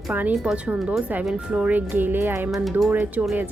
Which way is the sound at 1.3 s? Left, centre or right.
Right.